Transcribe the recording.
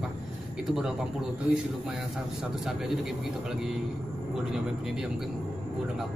Itu baru 80 tuh isi Lukman yang 100 cabai aja udah kayak begitu, apalagi gue udah nyobain punya dia, mungkin gue udah nggak.